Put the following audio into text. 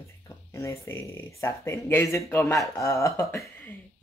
En este sartén. Ya hice comal. Oh.